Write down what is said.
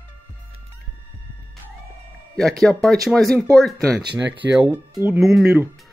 E aqui a parte mais importante, né? Que é o número.